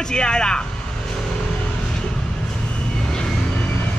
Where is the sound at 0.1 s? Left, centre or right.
Left.